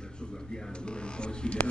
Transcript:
Suo guardiano d'ora in poi.